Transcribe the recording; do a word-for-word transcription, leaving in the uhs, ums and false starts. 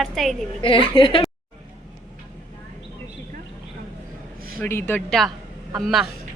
ಮಾಡ್ತಾ ಇದೀವಿ. ನೋಡಿ, ದೊಡ್ಡ ಅಮ್ಮ.